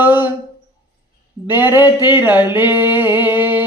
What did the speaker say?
ಬೆರೆತಿರಲಿ.